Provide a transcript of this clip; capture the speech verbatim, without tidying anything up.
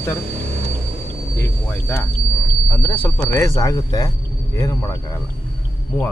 ಈಗ ಮೂವ್ ಆಯಿತಾ? ಅಂದರೆ ಸ್ವಲ್ಪ ರೇಸ್ ಆಗುತ್ತೆ, ಏನು ಮಾಡೋಕ್ಕಾಗಲ್ಲ, ಮೂವ್.